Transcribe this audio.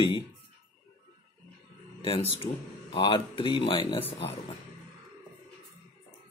Tends to R3 minus R1.